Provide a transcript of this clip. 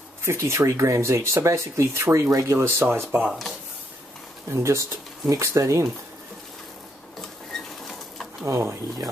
53 grams each. So basically 3 regular size bars. And just mix that in. Oh, yum.